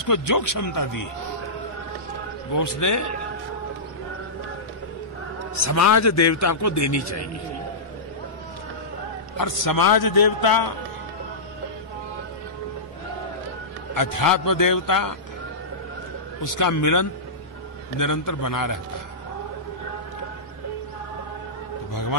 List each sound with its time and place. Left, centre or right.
0.1 s a man's voice: left
2.5 s a man's voice: left
5.6 s a man's voice: left
9.4 s a man's voice: left
13.9 s a man's voice: left
16.4 s a man's voice: left